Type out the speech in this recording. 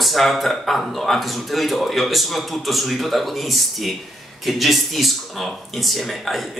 Sartre hanno anche sul territorio e soprattutto sui protagonisti che gestiscono insieme ai